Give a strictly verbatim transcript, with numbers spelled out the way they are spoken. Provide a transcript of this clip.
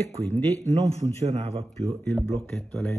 E quindi non funzionava più il blocchetto elettrico.